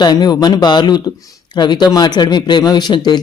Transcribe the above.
Time ఇవ్వమని బాలు రవితో మాట్లాడి మీ ప్రేమ విషయం.